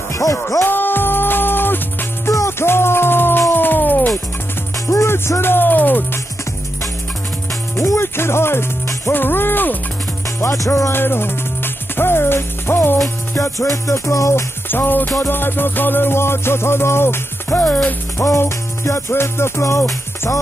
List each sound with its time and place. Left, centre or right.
0.1 s music: left
0.7 s music: left
4.9 s music: left
7.7 s music: left
10.4 s music: left
10.9 s music: left
13.3 s music: left
14.3 s music: left